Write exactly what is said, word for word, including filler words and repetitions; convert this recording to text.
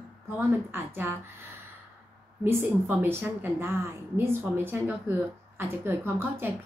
เพราะว่ามันอาจจะ misinformation กันได้ misinformation ก็คืออาจจะเกิดความเข้าใจ